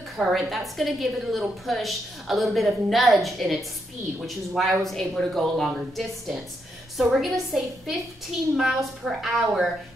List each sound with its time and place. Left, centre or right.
0.2 s a woman's voice: centre